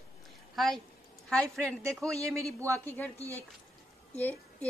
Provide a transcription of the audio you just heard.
हाय hi friend, देखो ये मेरी बुआ की घर की एक ये।